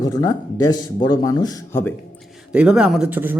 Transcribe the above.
ঘটনা, দেশ বড় মানুষ হবে। তো এইভাবে আমাদের ছোটো।